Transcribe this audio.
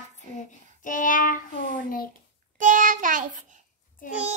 Der Honig. Der Reis.